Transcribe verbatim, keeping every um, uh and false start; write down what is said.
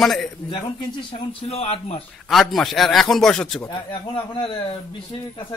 মানে যখন কিনছি সেখন ছিল আট মাস। আট মাস, আর এখন বয়স হচ্ছে কত? এখন আপনার বিশের কাছে।